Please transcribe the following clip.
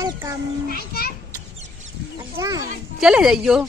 चले जाइयो।